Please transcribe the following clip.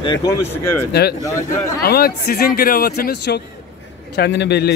Konuştuk evet. Evet. Ama sizin kravatınız çok kendini belli.